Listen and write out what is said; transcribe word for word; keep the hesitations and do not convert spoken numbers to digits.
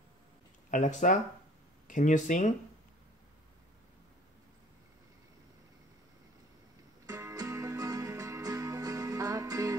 Alexa, can you sing? I've been.